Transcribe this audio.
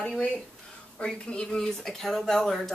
Body weight, or you can even use a kettlebell or a